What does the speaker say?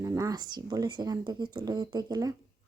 আমি আসছি বলে সেখান থেকে চলে যেতে গেলে।